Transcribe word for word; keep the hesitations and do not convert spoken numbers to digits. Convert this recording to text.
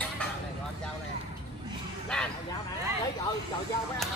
Này rồi giao nè. Lên. Giao nè. Đấy rồi, trời giao.